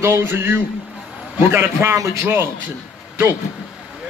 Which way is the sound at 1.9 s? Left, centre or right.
Right.